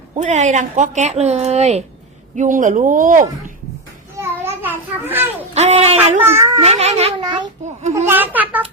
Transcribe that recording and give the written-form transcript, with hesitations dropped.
อุ้ยอะไรดังก๊อกแกะเลย ยุงเหรอลูก เดี๋ยวเราจะทำให้ อะไรอะไรนะลูกไหนไหนไหน จะทำ